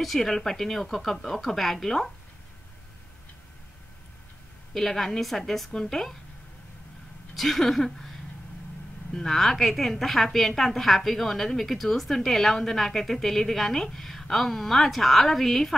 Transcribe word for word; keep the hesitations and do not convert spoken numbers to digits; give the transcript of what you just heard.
చీరలు పట్టినాయి ఒక్కొక్క ఒక బ్యాగ్లో. ఇలాగ అన్నీ సర్దేసుకుంటే నాకైతే ఎంత హ్యాపీ అంటే అంత హ్యాపీగా ఉన్నది. మీకు చూస్తుంటే ఎలా ఉందో నాకైతే తెలియదు కానీ అమ్మా చాలా రిలీఫ్.